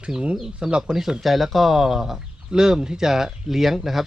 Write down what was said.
ถึงสำหรับคนที่สนใจแล้วก็ เริ่มที่จะเลี้ยงนะครับ